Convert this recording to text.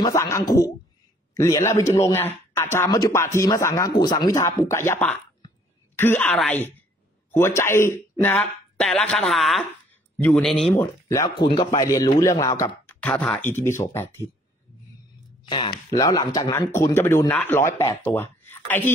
มสังอังคุ เหรียญแล้วไปจึงลงไงอาชามัจจุปาทีมสังอังคุสังวิทาปุกะยะปะ คืออะไร หัวใจนะครับแต่ละคาถาอยู่ในนี้หมดแล้วคุณก็ไปเรียนรู้เรื่องราวกับคาถาอิติปิโส8ทิศ แล้วหลังจากนั้นคุณก็ไปดูนะ108ตัวไอ้ที่